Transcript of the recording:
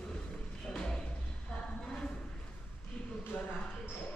But now people who are architects.